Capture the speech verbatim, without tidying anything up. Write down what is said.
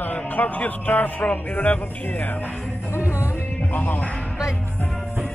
Curfew start from eleven p m Mm-hmm. Uh-huh. But.